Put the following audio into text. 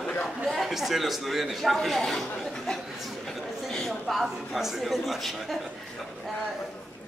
Ne. Iz cele Slovenije. Žal ne. Se ne opazi, A se ne opaža.